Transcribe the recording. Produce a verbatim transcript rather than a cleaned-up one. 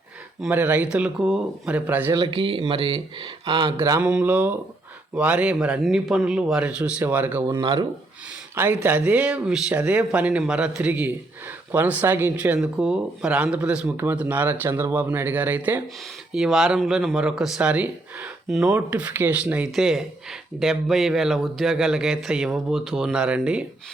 మరి రైతులకు, మరి ప్రజలకి, మరి ఆ గ్రామంలో వారే మరి అన్ని పనులు వారే చూసేవారుగా ఉన్నారు. అయితే అదే విష అదే పనిని మరలా తిరిగి కొనసాగించేందుకు మరి ఆంధ్రప్రదేశ్ ముఖ్యమంత్రి నారా చంద్రబాబు నాయుడు గారు అయితే ఈ వారంలోనే మరొకసారి నోటిఫికేషన్ అయితే డెబ్బై వేల ఉద్యోగాలకైతే ఇవ్వబోతూ ఉన్నారండి.